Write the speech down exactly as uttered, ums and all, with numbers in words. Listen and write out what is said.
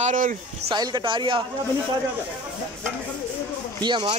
और साहिल कटारिया, ये हमारे।